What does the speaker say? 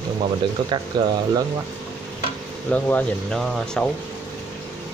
Nhưng mà mình đừng có cắt lớn quá, lớn quá nhìn nó xấu.